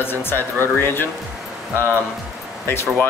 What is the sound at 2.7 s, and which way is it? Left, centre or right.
Speech, left.